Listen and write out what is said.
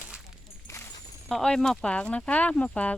เอาอ้อยมาฝากนะคะ มาฝาก